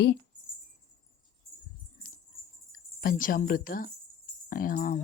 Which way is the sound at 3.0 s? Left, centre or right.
Left.